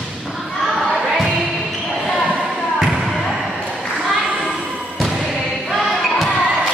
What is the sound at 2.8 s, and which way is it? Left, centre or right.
Basketball bounce, centre.